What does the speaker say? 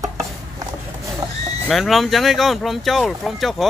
មែនផ្លុំចឹងឯងកូនផ្លុំចូលផ្លុំចុះក្រោម។